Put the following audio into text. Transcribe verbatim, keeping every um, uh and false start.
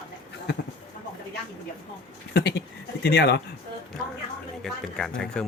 มันบอกจะไปย่างกินคนเดียวที่ห้อง ที่เนี่ยเหรอ อันนี้ก็เป็นการใช้เครื่อง